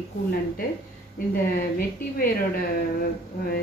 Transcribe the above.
Coolant. இந்த வெட்டி வேரோட.